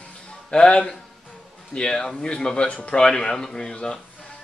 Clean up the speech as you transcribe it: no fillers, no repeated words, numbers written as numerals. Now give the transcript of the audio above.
Yeah, I'm using my Virtual Pro anyway, I'm not going to use that.